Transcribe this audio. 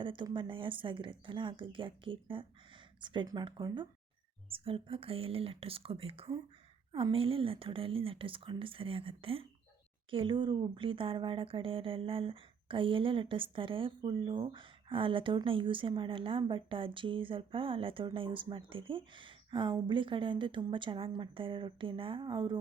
ಅದು ತುಂಬ ನಯಸ್ಸಾಗಿರುತ್ತಲ್ಲ, ಹಾಗಾಗಿ ಅಕ್ಕಿ ಹಿಟ್ಟನ್ನ ಸ್ಪ್ರೆಡ್ ಮಾಡಿಕೊಂಡು ಸ್ವಲ್ಪ ಕೈಯಲ್ಲೇ ಲಟ್ಟಿಸ್ಕೋಬೇಕು. ಆಮೇಲೆ ಲತೋಡಲ್ಲಿ ಲಟ್ಟಿಸ್ಕೊಂಡ್ರೆ ಸರಿಯಾಗತ್ತೆ. ಕೆಲವರು ಹುಬ್ಳಿ ಧಾರವಾಡ ಕಡೆಯವರೆಲ್ಲ ಕೈಯಲ್ಲೇ ಲಟ್ಟಿಸ್ತಾರೆ, ಫುಲ್ಲು ಲತೋಡನ್ನ ಯೂಸೇ ಮಾಡಲ್ಲ. ಬಟ್ ಅಜ್ಜಿ ಸ್ವಲ್ಪ ಲತೋಡನ್ನ ಯೂಸ್ ಮಾಡ್ತೀವಿ. ಹುಬ್ಳಿ ಕಡೆ ಅಂತೂ ತುಂಬ ಚೆನ್ನಾಗಿ ಮಾಡ್ತಾರೆ ರೊಟ್ಟಿನ ಅವರು.